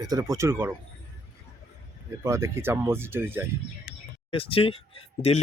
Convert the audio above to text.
ভেতরে প্রচুর গরম। এরপর দেখি জামা মসজিদ যদি যাই। এসছি দিল্লি।